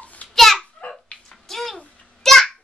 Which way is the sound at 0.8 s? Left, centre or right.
Left.